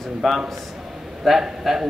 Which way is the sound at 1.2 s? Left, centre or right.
Centre.